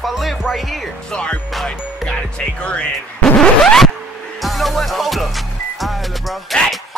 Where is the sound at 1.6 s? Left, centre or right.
Centre.